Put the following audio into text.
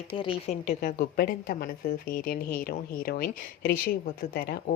అయితే రీసెంట్గా Guppedantha Manasu serial hero heroine Rishi Vasudhara.